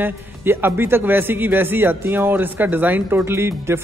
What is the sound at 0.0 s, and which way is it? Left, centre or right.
A man's voice, centre.